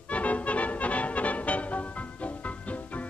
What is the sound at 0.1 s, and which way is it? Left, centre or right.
Music, left.